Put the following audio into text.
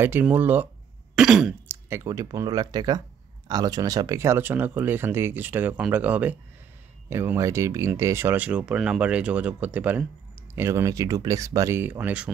বাড়িটির মূল্য 1,15,00,000 টাকা। আলোচনা সাপেক্ষে, আলোচনা করলে এখান থেকে কিছু টাকা কম রাখা হবে এবং বাড়িটি কিনতে সরাসরি উপরের নাম্বারে যোগাযোগ করতে পারেন। এরকম একটি ডুপ্লেক্স বাড়ি অনেক সুন্দর।